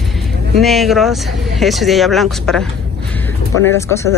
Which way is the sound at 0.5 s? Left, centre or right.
Centre.